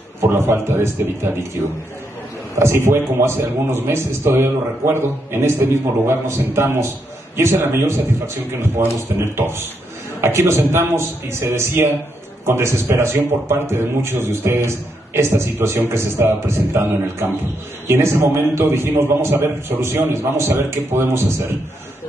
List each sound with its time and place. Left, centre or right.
0.3 s a man's voice: right
2.6 s a man's voice: right
9.1 s a man's voice: right